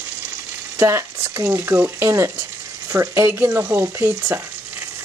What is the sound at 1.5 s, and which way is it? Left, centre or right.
Frying, right.